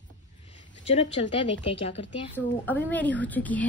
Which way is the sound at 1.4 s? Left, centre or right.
Centre.